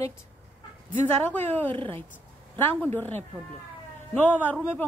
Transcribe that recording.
Dzinza rako iyoyo riri right, rangu ndorine problem. No, varume.